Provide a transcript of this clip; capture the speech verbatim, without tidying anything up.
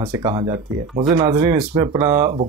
से कहाँ जाती है। मुझे नाज़रीन इसमें अपना।